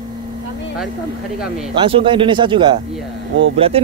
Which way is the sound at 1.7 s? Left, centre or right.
Centre.